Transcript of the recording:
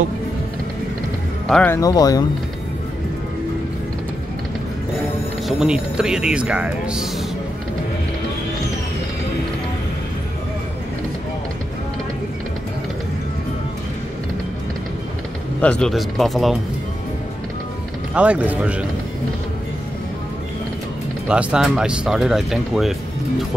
All right, no volume. So we need 3 of these guys. Let's do this buffalo. I like this version. Last time I started, I think, with